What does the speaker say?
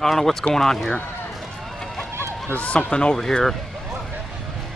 I don't know what's going on here. There's something over here.